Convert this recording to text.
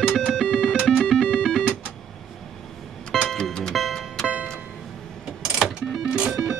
Do it again.